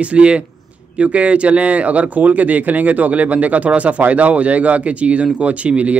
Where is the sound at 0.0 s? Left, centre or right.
Right.